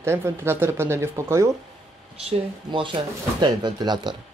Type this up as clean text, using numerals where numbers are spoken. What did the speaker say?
Ten wentylator będę miał w pokoju, czy może ten wentylator?